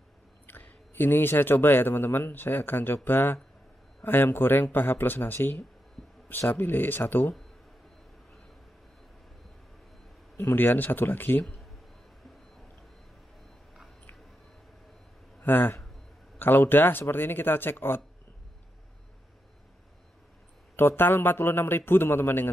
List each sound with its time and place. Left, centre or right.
0.5 s speech: left
10.3 s speech: left
15.4 s a man's voice: left
20.7 s speech: left